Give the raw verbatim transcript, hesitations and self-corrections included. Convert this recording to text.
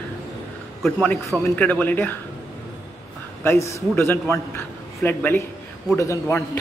Good morning from Incredible India. Guys, who doesn't want flat belly? Who doesn't want